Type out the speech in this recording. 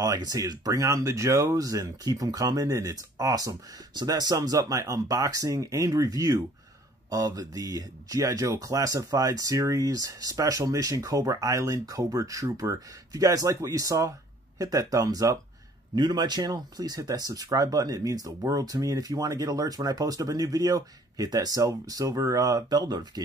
All I can say is bring on the Joes and keep them coming, and it's awesome. So that sums up my unboxing and review of the G.I. Joe Classified Series Special Mission Cobra Island Cobra Trooper. If you guys like what you saw, hit that thumbs up. New to my channel, please hit that subscribe button. It means the world to me. And if you want to get alerts when I post up a new video, hit that silver bell notification.